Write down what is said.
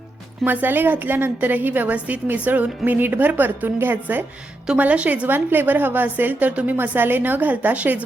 मसाले घातल्यानंतरही व्यवस्थित मिसळून मिनिटभर परतून घ्यायचं आहे. तुम्हाला शेजवान फ्लेवर हवा असेल तर तुम्ही मसाले न घालता.